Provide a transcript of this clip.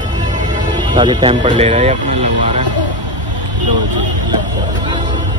Raju temper ले रहा है, अपना लगवा रहा है। लो जी।